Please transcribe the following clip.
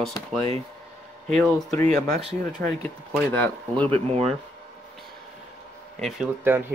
Else to play. Halo 3, I'm actually going to try to get to play that a little bit more. And if you look down here,